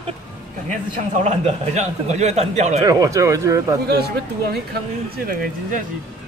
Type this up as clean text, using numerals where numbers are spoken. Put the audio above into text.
感觉是枪超烂的，好像很快就会断掉了。对，我就回去会断掉。我讲是欲拄人去空，这两个真正是。